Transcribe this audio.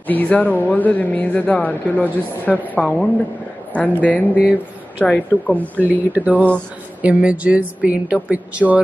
These are all the remains that the archaeologists have found, and then they've tried to complete the images, paint a picture.